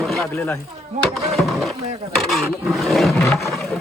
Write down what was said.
लागलेला आहे.